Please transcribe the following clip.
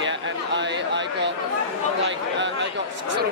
And I got sort of.